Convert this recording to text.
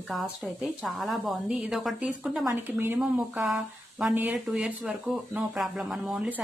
Cost అయితే చాలా బాగుంది. ఇది ఒకటి తీసుకుంటే మనకి మినిమం ఒక 1 ఇయర్ 2 ఇయర్స్ వరకు నో ప్రాబ్లం. మనం ఓన్లీ.